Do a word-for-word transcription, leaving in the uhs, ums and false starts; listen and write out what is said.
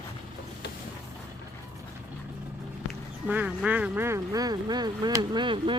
มามามามามามามามา